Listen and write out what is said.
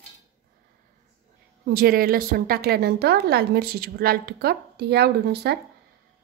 जिरे लसूण टाकल्यानंतर लाल मिरचीची लाल तिखट ती आवडीनुसार.